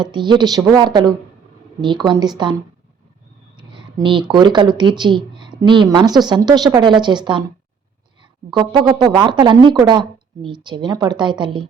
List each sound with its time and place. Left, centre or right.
0.0 s speech: centre
3.5 s speech: centre